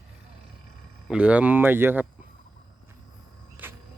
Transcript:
เหลือไม่เยอะครับ